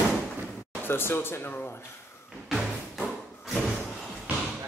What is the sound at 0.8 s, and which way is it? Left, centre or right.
Speech, left.